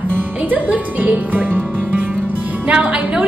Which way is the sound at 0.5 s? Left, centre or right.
Right.